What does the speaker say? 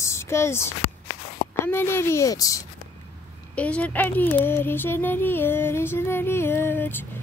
Because I'm an idiot. He's an idiot, he's an idiot, he's an idiot.